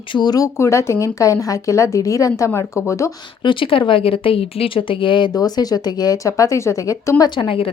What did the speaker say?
ಚೂರು ಕೂಡ ತೆಂಗಿನಕಾಯಿನ ಹಾಕಿಲ್ಲ, ದಿಢೀರಂತ ಮಾಡ್ಕೋಬೋದು. ರುಚಿಕರವಾಗಿರುತ್ತೆ. ಇಡ್ಲಿ ಜೊತೆಗೆ, ದೋಸೆ ಜೊತೆಗೆ, ಚಪಾತಿ ಜೊತೆಗೆ ತುಂಬ ಚೆನ್ನಾಗಿರುತ್ತೆ.